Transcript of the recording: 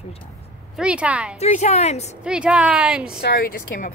Three times. Three times. Three times. Three times. Sorry, we just came up.